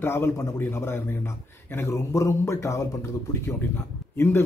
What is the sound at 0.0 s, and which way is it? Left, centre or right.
Speech, left.